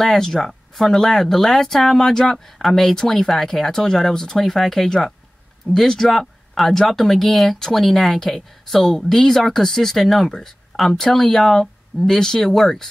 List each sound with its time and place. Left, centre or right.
0.0 s speech: centre
4.4 s speech: centre
4.8 s speech: centre
6.0 s speech: centre